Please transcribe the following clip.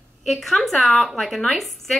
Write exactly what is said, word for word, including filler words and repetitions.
It comes out like a nice thick